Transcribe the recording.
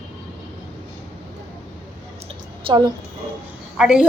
চলো। আর এই।